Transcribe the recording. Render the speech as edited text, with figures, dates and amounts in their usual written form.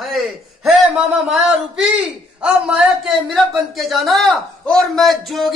हे मामा माया रूपी, अब माया के मिरब बन के जाना और मैं जोगी।